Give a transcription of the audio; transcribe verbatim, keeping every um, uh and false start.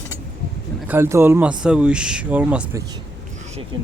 Yani kalite olmazsa bu iş olmaz pek. Şu şekilde.